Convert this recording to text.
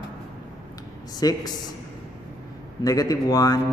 6, negative 1,